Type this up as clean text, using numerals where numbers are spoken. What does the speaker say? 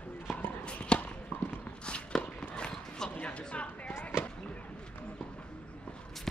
Oh, yeah, good serve.